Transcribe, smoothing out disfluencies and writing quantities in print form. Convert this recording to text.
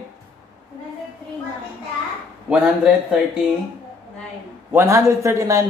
130. 139.